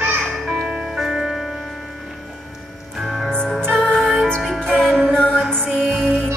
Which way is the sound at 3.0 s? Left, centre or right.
Centre.